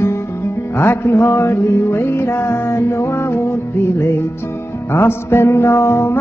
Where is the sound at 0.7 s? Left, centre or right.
Left.